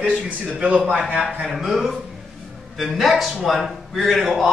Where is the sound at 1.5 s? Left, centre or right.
Centre.